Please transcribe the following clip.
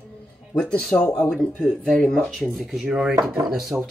With the salt, I wouldn't put very much in because you're already putting a salt.